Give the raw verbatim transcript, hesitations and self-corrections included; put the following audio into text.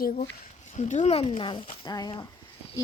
그리고 구두만 남았어요.